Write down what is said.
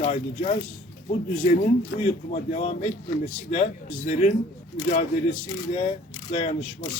Edeceğiz. Bu düzenin bu yıkıma devam etmemesi de bizlerin mücadelesiyle, dayanışması.